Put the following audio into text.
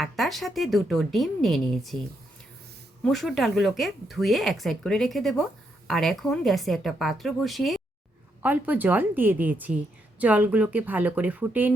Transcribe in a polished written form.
আর তার সাথে দুটো ডিম নিয়ে নিয়েছি। মুসুর ডালগুলোকে ধুয়ে এক সাইড করে রেখে দেব। আর এখন গ্যাসে একটা পাত্র বসিয়ে অল্প জল দিয়ে দিয়েছি। জলগুলোকে ভালো করে ফুটিয়ে।